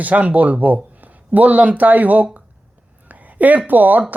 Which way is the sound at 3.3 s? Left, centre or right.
Right.